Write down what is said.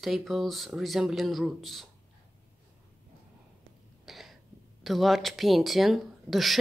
Staples resembling roots. The large painting, the